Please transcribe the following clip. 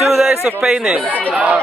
2 days of painting.